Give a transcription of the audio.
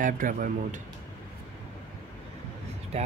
Tap driver mode. Tap.